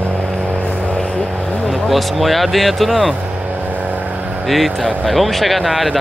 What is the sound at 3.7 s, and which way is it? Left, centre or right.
Vehicle, right.